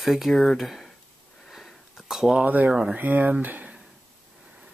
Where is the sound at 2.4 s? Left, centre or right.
Right.